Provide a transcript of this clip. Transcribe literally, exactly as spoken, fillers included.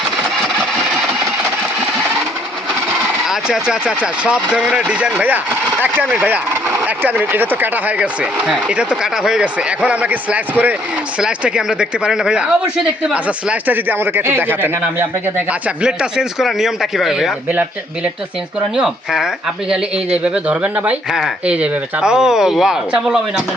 আচ্ছা আচ্ছা আচ্ছা আচ্ছা, সব ধরনের ডিজাইন ভাইয়া। একটা মিনিট ভাইয়া, একটা মিনিট, এটা তো কাটা হয়ে গেছে। হ্যাঁ। এটা তো কাটা হয়ে গেছে, এখন আমরা কি স্লাইস করে স্লাইসটা কি আমরা দেখতে পারি না ভাইয়া? অবশ্যই দেখতে পারেন। আচ্ছা, স্লাইসটা যদি আমাদেরকে একটু দেখাতেন। এই যে দেখেন, আমি আপনাকে দেখাচ্ছি। আচ্ছা, ব্লেডটা চেঞ্জ করার নিয়মটা কিভাবে ভাইয়া? ব্লেডটা ব্লেডটা চেঞ্জ করার নিয়ম, হ্যাঁ আপনি খালি এই যে এভাবে ধরবেন না ভাই, হ্যাঁ, হ্যাঁ। এই যে এভাবে চাপ ও, দিবেন। এই যে wow। বাচ্চা বলা হবে না আপনার।